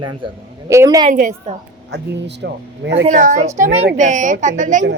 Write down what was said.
Dance చేద్దాం, ఓకేనా? ఏం డాన్స్ చేస్తావు? అది నీ ఇష్టం. మీద అది నా ఇష్టమేంటి? కథలు.